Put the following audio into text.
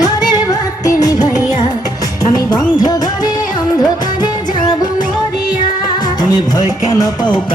ঘরের বাতি নিভাইয়া আমি বন্ধ ঘরে অন্ধকারে যাব মরিয়া। তুমি ভয় কেন পাও?